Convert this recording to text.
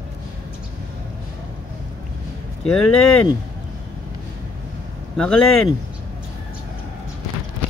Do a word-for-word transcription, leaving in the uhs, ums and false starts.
Jerlyn. Makalin.